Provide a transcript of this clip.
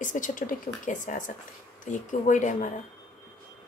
इसमें छोटे छोटे क्यूब कैसे आ सकते हैं। तो ये क्यूबॉइड है हमारा।